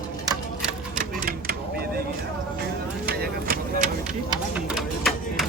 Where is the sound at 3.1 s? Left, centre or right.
Right.